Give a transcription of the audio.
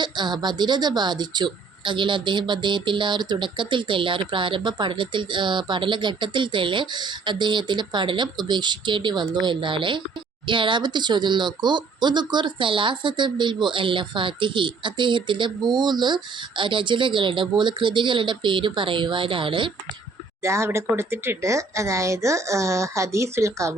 ബധിരത ബാധിച്ചു. അങ്ങനെ അദ്ദേഹത്തിന്റെ ആ ഒരു തുടക്കത്തിൽ തന്നെ, ആ ഒരു പ്രാരംഭ പഠനഘട്ടത്തിൽ തന്നെ അദ്ദേഹത്തിന്റെ പഠനം ഉപേക്ഷിക്കേണ്ടി വന്നു എന്നാണ്. ഏഴാമത്തെ ചോദ്യം നോക്കൂ. ഉദ്കുർ സലാസത്തൻ മിൻ മുഅല്ലഫാത്തിഹി. അദ്ദേഹത്തിന്റെ മൂന്ന് രചനകളുടെ, മൂന്ന് കൃതികളുടെ പേര് പറയുവാനാണ്. ഇതാ അവിടെ കൊടുത്തിട്ടുണ്ട്. അതായത് ഹദീസുൽ.